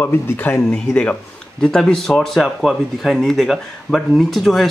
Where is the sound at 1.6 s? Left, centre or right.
Centre.